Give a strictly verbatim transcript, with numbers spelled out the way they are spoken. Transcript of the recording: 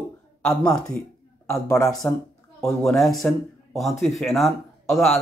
Aad maaragtay aada badhaarsan ood wanaagsan oo hantidii fiicnaan adoo aad.